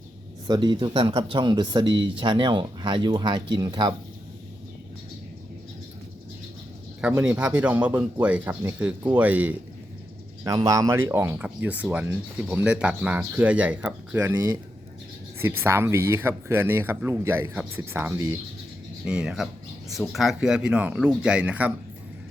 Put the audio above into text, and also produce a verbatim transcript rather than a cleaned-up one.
สวัสดีทุกท่านครับช่องดุษฎีชาแนลหาอยู่หากินครับ ครับวันนี้พาพี่น้องมาเบิ่งกล้วยครับนี่คือกล้วย น้ำว้ามะลิอ่องครับอยู่สวนที่ผมได้ตัดมาเครือใหญ่ครับ เครือนี้ สิบสาม หวีครับเครือนี้ครับลูกใหญ่ครับ สิบสาม หวี นี่นะครับ สุกคาเครือพี่น้องลูกใหญ่นะครับ